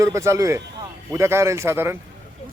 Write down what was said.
रुपये चालू आहे. उद्या काय राहील साधारण?